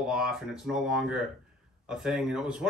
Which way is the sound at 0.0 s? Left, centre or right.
Centre.